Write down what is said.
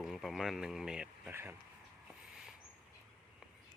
งประมาณ 1 เมตรนะครับ